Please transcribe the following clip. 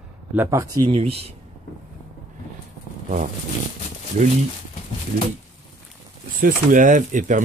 La partie nuit. Voilà. Le lit, lui, se soulève et permet